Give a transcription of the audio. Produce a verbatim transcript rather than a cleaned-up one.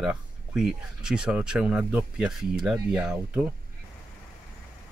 Qui ci sono, c'è una doppia fila di auto.